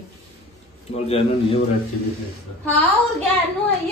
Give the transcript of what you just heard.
Oregano नहीं है, वो red chilli flakes है। हाँ ऑर्गेनो है।